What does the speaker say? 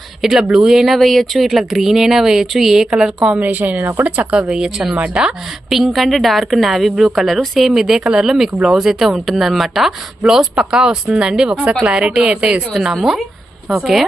ఇట్లా బ్లూ అయినా వేయొచ్చు, ఇట్లా గ్రీన్ అయినా వేయొచ్చు, ఏ కలర్ కాంబినేషన్ అయినా కూడా చక్కగా వేయొచ్చు అనమాట. పింక్ అంటే dark navy blue colour, same ఇదే కలర్ లో మీకు బ్లౌజ్ అయితే ఉంటుందన్నమాట. బ్లౌజ్ పక్కా వస్తుందండి. ఒకసారి క్లారిటీ అయితే ఇస్తున్నాము. ఓకే.